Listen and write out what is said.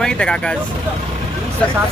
मागितलं काका आज?